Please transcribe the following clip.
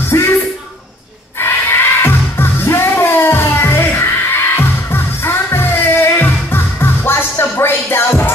This your boy, Watch the breakdown.